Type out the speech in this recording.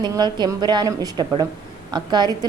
നിങ്ങൾക്ക് എമ്പുരാനും ഇഷ്ടപ്പെടും. അക്കാര്യത്തിൽ.